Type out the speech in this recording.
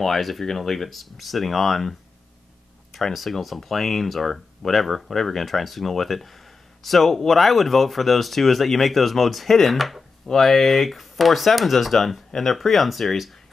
Wise, if you're going to leave it sitting on, trying to signal some planes or whatever you're going to try and signal with it. So what I would vote for those two is that you make those modes hidden, like 4 Sevens has done in their Preon series.